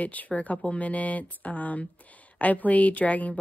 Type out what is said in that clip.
For a couple minutes. I played Dragon